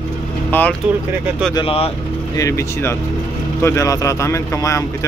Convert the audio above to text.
Altul, cred că tot de la erbicidat, tot de la tratament, că mai am câteva.